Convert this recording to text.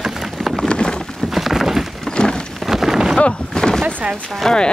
Oh, that's satisfying. All right,